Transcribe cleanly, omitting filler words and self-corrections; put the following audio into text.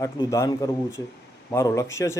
આટલું દાન કરવું છે, મારો લક્ષ્ય છે.